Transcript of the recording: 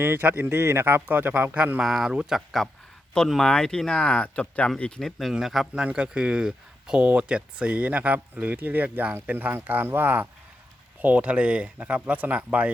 นี้ชัดอินดี้นะครับก็จะพาทุกท่านมารู้จักกับต้นไม้ที่น่าจดจำอีกชนิดหนึ่งนะครับ นั่นก็คือโพเจ็ดสีนะครับ หรือที่เรียกอย่างเป็นทางการว่า โพทะเลนะครับ ลักษณะใบ